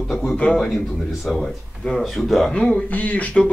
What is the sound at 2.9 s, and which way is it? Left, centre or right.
Speech, left.